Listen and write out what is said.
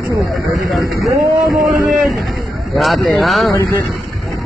यहाँ ते, हाँ।